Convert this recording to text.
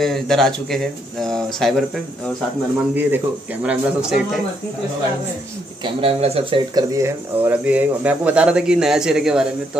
इधर आ चुके हैं साइबर पे और साथ में अरमान भी है। देखो कैमरा वैमरा सब सेट है, कैमरा वैमरा सब सेट कर दिए हैं। और अभी मैं आपको बता रहा था कि नया चेहरे के बारे में, तो।